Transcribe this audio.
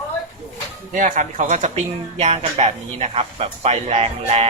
เนี่ยครับเขาก็จะปิ้งย่างกันแบบนี้นะครับ แบบไฟแรงแ